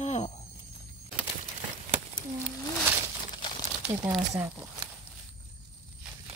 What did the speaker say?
ว เห็ดหยังล่ะสา